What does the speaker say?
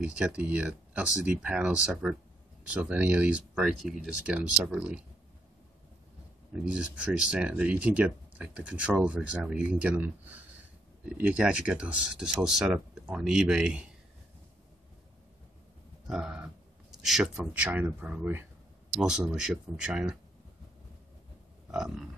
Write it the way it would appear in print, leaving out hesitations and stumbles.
You get the LCD panel separate, so if any of these break, you can just get them separately. I mean, these are pretty standard. You can get, like, the controller, for example. You can get them. You can actually get this whole setup on eBay, shipped from China probably. Most of them are shipped from China.